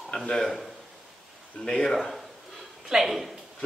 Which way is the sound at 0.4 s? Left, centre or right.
Centre.